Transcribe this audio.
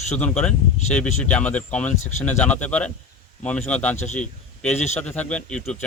শোধন করেন সেই বিষয়টি আমাদের কমেন্ট সেকশনে জানাতে পারেন। ময়মনসিংহ ধান চাষি পেজের সাথে থাকবেন, ইউটিউব।